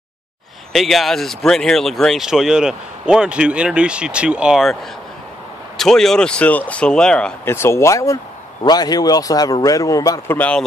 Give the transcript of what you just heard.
Hey guys, it's Brent here at LaGrange Toyota. Wanted to introduce you to our Toyota Solara. It's a white one. Right here we also have a red one. We're about to put them out on